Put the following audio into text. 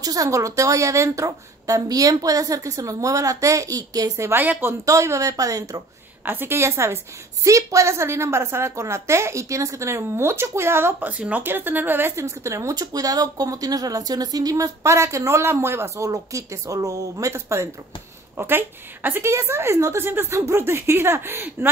Mucho sangoloteo allá adentro, también puede hacer que se nos mueva la T y que se vaya con todo y bebé para adentro. Así que ya sabes, sí puedes salir embarazada con la T y tienes que tener mucho cuidado. Si no quieres tener bebés, tienes que tener mucho cuidado cómo tienes relaciones íntimas para que no la muevas o lo quites o lo metas para adentro. ¿Ok? Así que ya sabes, no te sientas tan protegida. No.